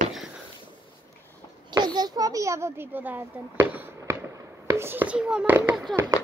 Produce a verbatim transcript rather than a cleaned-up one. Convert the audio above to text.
Because there's probably other people that have done. You should see what mine look like.